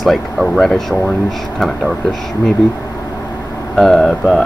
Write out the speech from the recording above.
Like a reddish orange, kind of darkish maybe. But